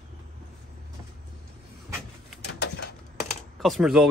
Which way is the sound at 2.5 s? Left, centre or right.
Left.